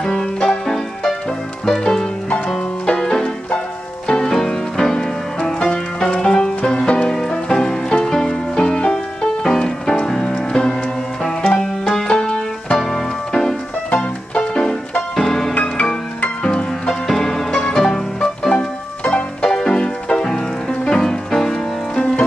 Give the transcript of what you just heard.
(no speech)